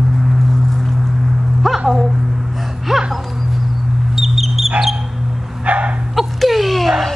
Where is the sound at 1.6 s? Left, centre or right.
Centre.